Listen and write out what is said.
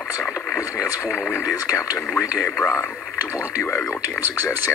With me as former Windies captain Ricky Brown. To what do you owe your team's success?